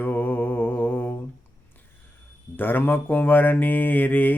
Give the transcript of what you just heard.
ધર્મકુંવરની.